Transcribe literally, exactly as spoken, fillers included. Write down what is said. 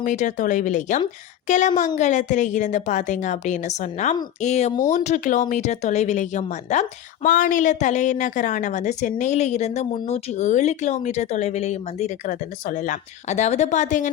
Metre தொலைவிலையும், கெலமங்கலத்தில் இருந்து பார்த்தீங்க அப்படின்னு சொன்னால் மூன்று கிலோமீட்டர் தொலைவிலையும் வந்து மாநில தலைநகரான வந்து சென்னையில் இருந்து முந்நூற்றி ஏழு கிலோமீட்டர் தொலைவிலையும் வந்து இருக்கிறதுன்னு சொல்லலாம். அதாவது பார்த்தீங்கன்னா.